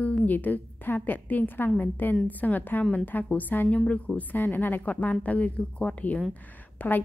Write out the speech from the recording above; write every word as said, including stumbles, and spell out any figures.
និយាយទៅថាតាក់ទាញខ្លាំងមែនទែនសឹងថាមិនថាគ្រួសារខ្ញុំឬគ្រួសារអ្នកណាដែលគាត់បានទៅគឺគាត់រៀងប្លែក។